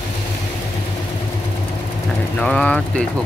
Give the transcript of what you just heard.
Đấy, nó tùy thuộc.